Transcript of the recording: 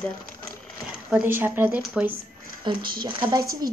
Vou deixar pra depois, antes de acabar esse vídeo.